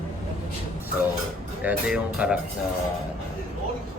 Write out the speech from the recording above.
So, ito yung karak na.